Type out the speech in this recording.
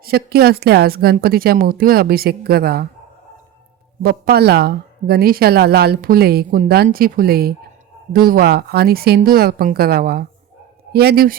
शक्य असल्यास गणपतीच्या मूर्तीवर अभिषेक करा. बाप्पाला, गणेशाला लाल फुले, कुंदांची फुले, दुर्वा आणि सेंदूर अर्पण करावा. या दिवशी.